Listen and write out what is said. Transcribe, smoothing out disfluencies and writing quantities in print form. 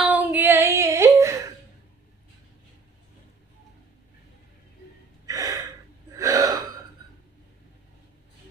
हो गया ये?